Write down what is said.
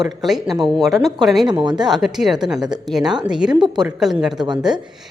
பொருட்களை நம்ம உடனுக்குடனே நம்ம வந்து அகற்றிடுறது நல்லது. ஏன்னா இந்த இரும்பு பொருட்கள்ங்கிறது வந்து